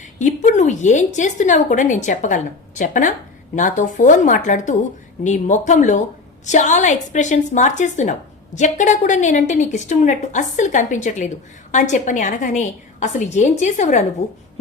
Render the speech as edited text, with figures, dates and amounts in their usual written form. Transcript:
ఇప్పుడు నువ్వు ఏం చేస్తున్నావో కూడా నేను చెప్పగలను. చెప్పనా? నాతో ఫోన్ మాట్లాడుతూ నీ ముఖంలో చాలా ఎక్స్ప్రెషన్స్ మార్చేస్తున్నావు. ఎక్కడా కూడా నేనంటే నీకు ఇష్టం ఉన్నట్టు అస్సలు కనిపించట్లేదు అని చెప్పని అనగానే, అసలు ఏం చేసావురా నువ్వు?